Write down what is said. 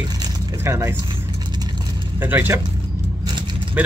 It's kind of nice. Enjoy chip.